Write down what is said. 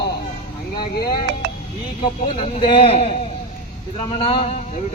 ಹಂಗಾಗಿ ಈ ಕಪ್ಪು ನಂದೇ. ಸಿದ್ದರಾಮಣ್ಣ, ದಯವಿಟ್ಟು.